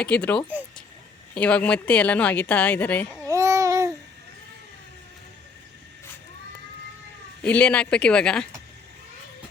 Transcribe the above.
ಹಾಕಿದ್ರು, ಇವಾಗ ಮತ್ತೆ ಎಲ್ಲನೂ ಅಗಿತಾ ಇದ್ದಾರೆ. ಇಲ್ಲೇನು ಹಾಕ್ಬೇಕು ಇವಾಗ?